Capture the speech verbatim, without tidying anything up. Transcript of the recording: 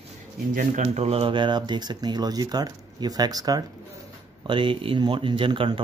Engine controller वगैरह आप देख सकते हैं, ये लॉजिक कार्ड, ये फैक्स कार्ड और ये इंजन कंट्रोल।